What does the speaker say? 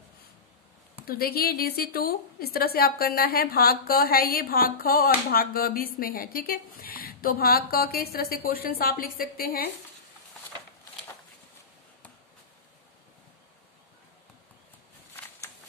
तो देखिए DC2 इस तरह से आप करना है। भाग क है ये, भाग ख और भाग ग भी इसमें है, ठीक है। तो भाग क के इस तरह से क्वेश्चंस आप लिख सकते हैं।